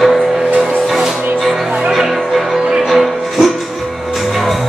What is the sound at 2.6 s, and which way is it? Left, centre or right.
Music, centre.